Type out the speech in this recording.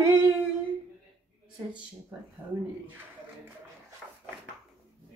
Said Shepherd Pony.